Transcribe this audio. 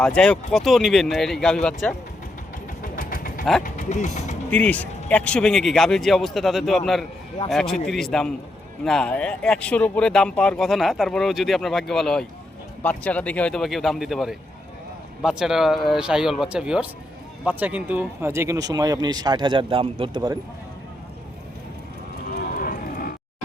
যাই হোক, কত নেবেন এই গাভী বাচ্চা? হ্যাঁ, 30। 30। 100 ভেঙে কি? গাভীর যে অবস্থা তাতে তো আপনার 130 দাম না, 100-র ওপরে দাম পাওয়ার কথা না। তারপরেও যদি আপনার ভাগ্য ভালো হয়, বাচ্চাটা দেখে হয়তো বা কেউ দাম দিতে পারে। বাচ্চাটা শাহিওয়াল বাচ্চা ভিউয়ার্স, বাচ্চা কিন্তু যে কোনো সময় আপনি 60,000 দাম ধরতে পারেন।